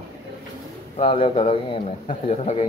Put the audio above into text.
Lali aku kalau ngene. Ya pakai.